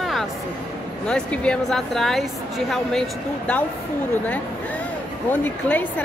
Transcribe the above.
Aço. Nós que viemos atrás de realmente dar o furo, né? Rony Clay, será?